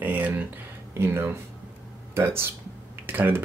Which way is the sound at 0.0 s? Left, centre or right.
Right.